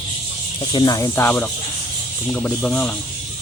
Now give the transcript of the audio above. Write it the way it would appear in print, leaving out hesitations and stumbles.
จะเห็นหน้าเห็นตาบ่ดอก ผมก็บ่ได้เบิ่งข้างหลัง